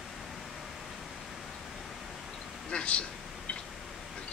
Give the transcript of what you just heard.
NASA.